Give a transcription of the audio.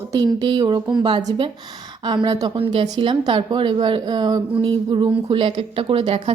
3টেই ওরকম বাজবে আমরা তখন গেছিলাম। তারপর এবার উনি রুম খুলে এক একটা করে দেখা।